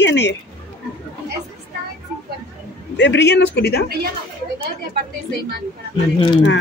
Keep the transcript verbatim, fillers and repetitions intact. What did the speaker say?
Tiene? Este está en cincuenta. ¿Brilla en la oscuridad? Brilla en la oscuridad y aparte es de imán para pared. Ah.